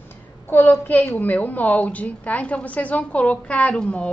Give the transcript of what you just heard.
Coloquei o meu molde, tá? Então, vocês vão colocar o molde.